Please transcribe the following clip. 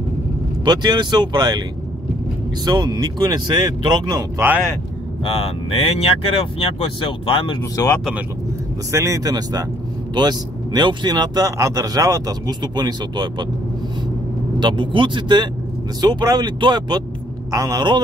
Пътя не са оправили. И никой не се е трогнал. Това е не е някъде в някое село. Това е между селата, между населените места. Тоест не общината, а държавата го стопанисва този път. Та боклуците не са оправили този път, а народа.